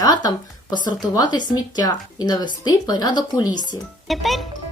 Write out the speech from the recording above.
Малятам посортувати сміття і навести порядок у лісі. Тепер.